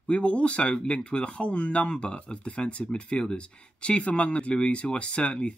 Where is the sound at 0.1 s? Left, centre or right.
Left.